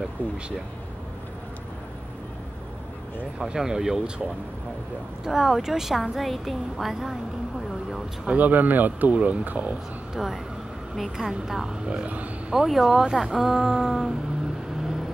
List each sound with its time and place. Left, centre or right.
3.3 s speech: centre
5.2 s a woman's voice: centre
8.4 s speech: right
10.1 s a woman's voice: centre
12.4 s speech: centre